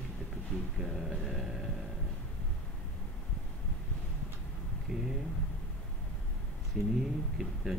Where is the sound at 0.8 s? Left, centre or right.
Centre.